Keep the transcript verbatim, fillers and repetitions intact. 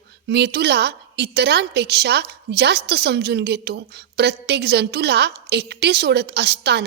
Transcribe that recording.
मी तुला इतरांपेक्षा जास्त समजून घेतो. प्रत्येकजण तुला एकटे सोडत असताना.